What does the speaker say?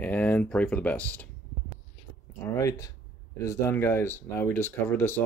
And pray for the best. All right, it is done, guys. Now we just cover this